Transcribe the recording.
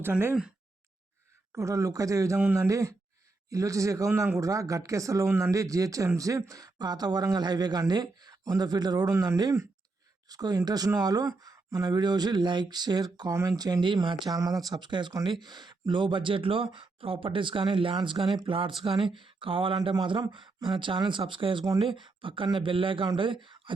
అండి. Total look అయితే ఈ విధంగా ఉందండి. ఇల్లు వచ్చేసి ఎక్కడ ఉంది అనుకుంటారా? ఘట్కేసర్లో ఉందండి. జిహెచ్ఎంసి పాత వరంగల్ హైవే కండి. 100 ఫీట్ల రోడ్ ఉందండి. చూసుకో. ఇంట్రెస్ట్ ఉన్న వాళ్ళు మన వీడియో వచ్చి like, share, comment చేయండి. మన ఛానల్ మాత్రం సబ్స్క్రైబ్ చేసుకోండి. లో బడ్జెట్లో ప్రాపర్టీస్ కానీ, ల్యాండ్స్ కానీ, ప్లాట్స్ కానీ కావాలంటే మాత్రం మన ఛానల్ సబ్స్క్రైబ్ చేసుకోండి. పక్కనే బెల్ ఐకాన్ ఉంటుంది. అది.